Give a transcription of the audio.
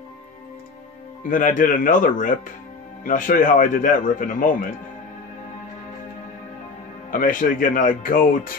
And then I did another rip, and I'll show you how I did that rip in a moment. I'm actually gonna go